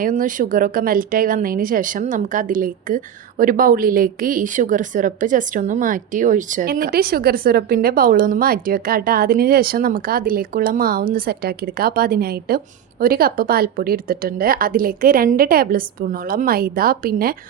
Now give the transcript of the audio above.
ഒന്ന് ഷുഗറൊക്കെ മെൽറ്റായി വന്നതിന് ശേഷം നമുക്ക് അതിലേക്ക് ഒരു ബൗളിലേക്ക് ഈ sugar syrup just ഒന്ന് മാറ്റി ഒഴിച്ച് എന്നിട്ട് ഷുഗർ സിറപ്പിന്റെ ബൗളൊന്ന് മാറ്റി വെക്കാം കേട്ടോ. അതിന് ശേഷം നമുക്ക് അതിലേക്കുള്ള മാവൊന്ന് സെറ്റാക്കി എടുക്കാം. അപ്പോൾ അതിനായിട്ട് ഒരു കപ്പ് പാൽപ്പൊടി എടുത്തിട്ടുണ്ട്. അതിലേക്ക് 2 ടേബിൾ സ്പൂണോളം മൈദ, പിന്നെ